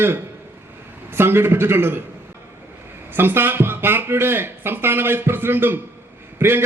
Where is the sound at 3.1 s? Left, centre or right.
Right.